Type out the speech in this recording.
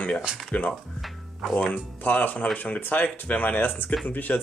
Ja, genau. Und ein paar davon habe ich schon gezeigt. Wer meine ersten Skizzenbücher